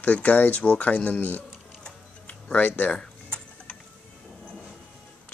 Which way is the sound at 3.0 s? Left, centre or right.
Left.